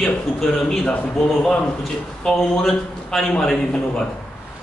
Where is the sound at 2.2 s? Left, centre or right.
Centre.